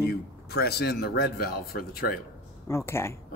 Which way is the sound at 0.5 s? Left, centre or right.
Left.